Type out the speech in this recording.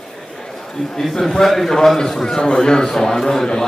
He's been threatening to run this for several years, so I'm really delighted.